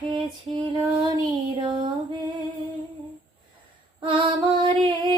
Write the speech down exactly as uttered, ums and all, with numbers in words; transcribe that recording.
ছিল নীরবে আমারে।